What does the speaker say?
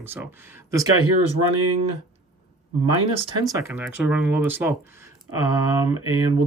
So this guy here is running minus 10 seconds, actually running a little bit slow. And we'll